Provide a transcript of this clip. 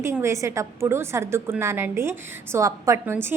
వేసేటప్పుడు సర్దుకున్నానండి. సో అప్పటి నుంచి.